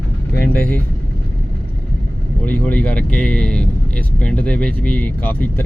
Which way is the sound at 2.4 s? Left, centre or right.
Centre.